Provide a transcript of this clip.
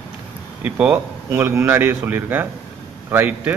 இப்போது உங்களுக்கு முன்னாடியே சொல்லியிருக்கேன், ரைட்டு.